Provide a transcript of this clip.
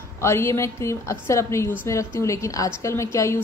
और ये मैं क्रीम अक्सर अपने यूज़ में रखती हूँ, लेकिन आजकल मैं क्या यूज़